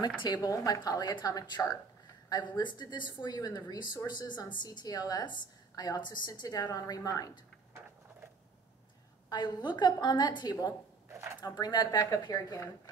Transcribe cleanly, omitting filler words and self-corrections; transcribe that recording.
Table, my polyatomic chart. I've listed this for you in the resources on CTLS. I also sent it out on Remind. I look up on that table. I'll bring that back up here again.